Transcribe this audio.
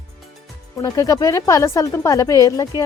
ഉണക്കക്കപ്പേനെ പല സ്ഥലത്തും പല പേരിലൊക്കെ.